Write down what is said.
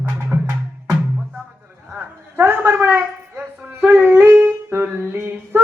சொல்லுங்க மருமகனே. சொல்லி சொல்லி.